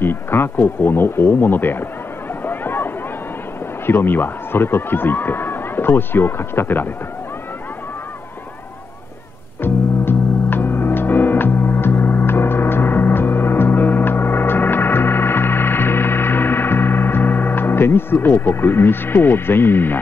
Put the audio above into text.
加賀高校の大物である。ヒロミはそれと気づいて闘志をかきたてられた。テニス王国西高全員が。